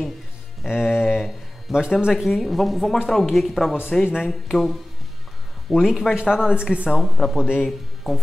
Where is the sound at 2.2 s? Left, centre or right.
Centre.